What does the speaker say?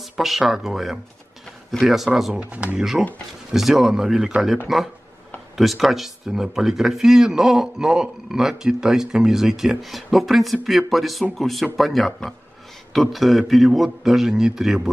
Пошаговая. Это я сразу вижу. Сделано великолепно. То есть качественная полиграфия, но на китайском языке. Но в принципе по рисунку все понятно. Тут перевод даже не требуется.